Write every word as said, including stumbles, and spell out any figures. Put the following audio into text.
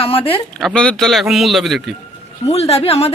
আমাদের আপনাদের তাহলে এখন মূল দাবিদের কি? মূল দাবি আমাদের।